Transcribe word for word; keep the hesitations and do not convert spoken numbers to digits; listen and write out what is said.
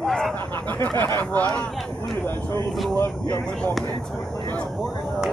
Right? Look at that. Show a little bit of love to the football. It's important.